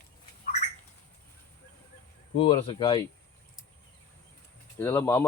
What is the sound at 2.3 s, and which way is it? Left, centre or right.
Speech, centre.